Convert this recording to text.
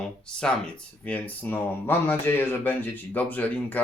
samiec. Więc no, mam nadzieję, że będzie Ci dobrze, Linka.